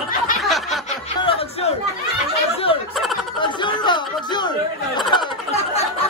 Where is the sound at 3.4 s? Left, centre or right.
Centre.